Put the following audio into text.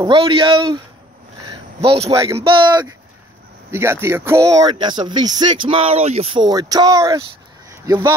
Rodeo, Volkswagen Bug. You got the Accord, that's a V6 model, your Ford Taurus, your